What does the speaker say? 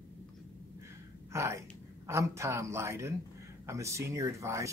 Hi, I'm Tom Lydon. I'm a senior advisor.